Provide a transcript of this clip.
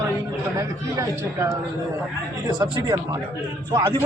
యూనిట్లు అనేది ఫ్రీగా ఇచ్చే ఇది సబ్సిడీ అనమాట. సో అది.